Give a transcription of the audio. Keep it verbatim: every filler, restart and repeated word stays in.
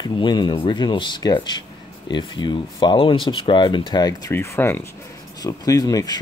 Could win an original sketch if you follow and subscribe and tag three friends. So please make sure.